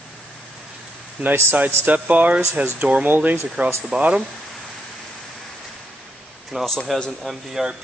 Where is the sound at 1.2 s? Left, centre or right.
Right.